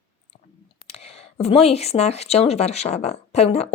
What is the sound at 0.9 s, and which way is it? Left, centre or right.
Speech, centre.